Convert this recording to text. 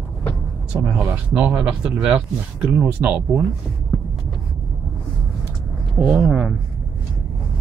Som jeg har vært. Nå har jeg vært og levert nøkkelen hos naboen. Og